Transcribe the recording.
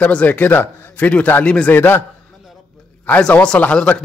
زي كده، فيديو تعليمي زي ده، عايز أوصل لحضرتك.